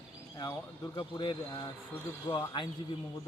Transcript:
দুর্গাপুরের সুযোগ্য আইনজীবী মহোদয়।